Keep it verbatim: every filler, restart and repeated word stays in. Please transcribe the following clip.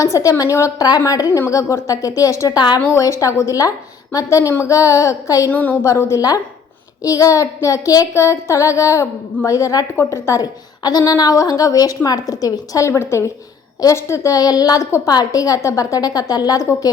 ಒಂದ್ಸತಿ ಮನೆಯೊಳಗೆ ಟ್ರೈ ಮಾಡಿರಿ, ನಿಮ್ಗೆ ಗೊತ್ತಾಕೈತಿ. ಎಷ್ಟು ಟೈಮು ವೇಸ್ಟ್ ಆಗೋದಿಲ್ಲ ಮತ್ತು ನಿಮ್ಗೆ ಕೈನೂ ನೋವು ಬರೋದಿಲ್ಲ. ಈಗ ಕೇಕ್ ತಳಗ ಇದು ರಟ್ ಕೊಟ್ಟಿರ್ತಾರೆ, ಅದನ್ನು ನಾವು ಹಂಗೆ ವೇಸ್ಟ್ ಮಾಡ್ತಿರ್ತೀವಿ, ಚೆಲ್ಲಿ ಬಿಡ್ತೀವಿ. ಎಷ್ಟು ಎಲ್ಲದಕ್ಕೂ ಪಾರ್ಟಿಗಾತ, ಬರ್ತಡೇಗಾತ, ಎಲ್ಲದಕ್ಕೂ ಕೇಕ್.